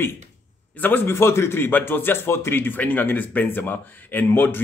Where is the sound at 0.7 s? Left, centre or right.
Left.